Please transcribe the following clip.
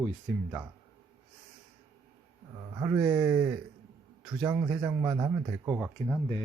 있습니다. 하루에 2장, 3장만 하면 될 것 같긴 한데.